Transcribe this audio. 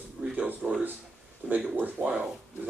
Retail stores to make it worthwhile. There's